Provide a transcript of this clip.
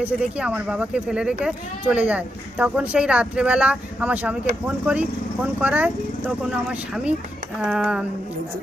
এসে দেখি আমার বাবাকে ফেলে রেখে চলে যায়। তখন সেই রাত্রেবেলা আমার স্বামীকে ফোন করি, ফোন করায় তখন আমার স্বামী।